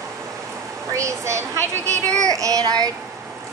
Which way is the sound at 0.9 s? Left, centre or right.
Right.